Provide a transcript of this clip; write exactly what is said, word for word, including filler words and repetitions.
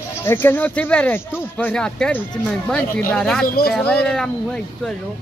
Es que no sirve eres tú, pues ratero, si me encuentro y barato, que a ver la mujer y todo.